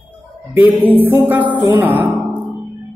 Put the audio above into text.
बेवकूफ़ों का सोना।